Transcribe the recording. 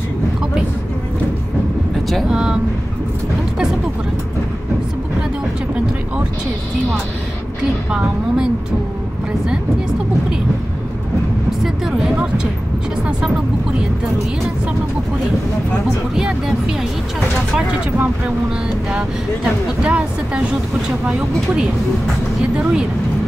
Copii. De ce? Pentru că se bucură. Se bucură de orice. Pentru ei orice, ziua, clipa, momentul prezent este o bucurie. Se dăruie în orice. Și asta înseamnă bucurie. Dăruire înseamnă bucurie. Bucuria de a fi aici, de a face ceva împreună, de a putea să te ajut cu ceva, e o bucurie. E dăruire.